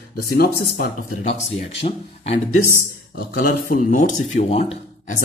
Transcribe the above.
The synopsis part of the redox reaction and this colorful notes if you want. As